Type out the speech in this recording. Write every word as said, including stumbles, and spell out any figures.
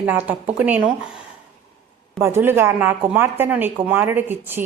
నా తప్పుకు నేను బదులుగా నా కుమార్తెను నీ కుమారుడికిచ్చి.